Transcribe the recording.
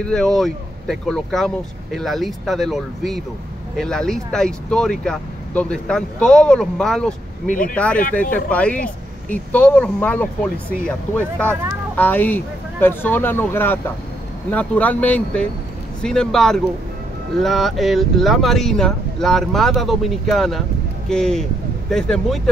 De hoy te colocamos en la lista del olvido, en la lista histórica donde están todos los malos militares de este país y todos los malos policías. Tú estás ahí, persona no grata. Naturalmente, sin embargo, la Marina, la Armada Dominicana, que desde muy